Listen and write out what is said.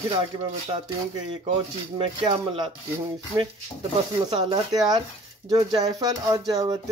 फिर आगे मैं बताती हूँ कि एक और चीज़ मैं क्या मिलाती हूँ इसमें। तो बस मसाला तैयार, जो जायफल और जावित्री।